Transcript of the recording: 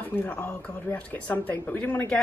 We were like, oh God, we have to get something, but we didn't want to get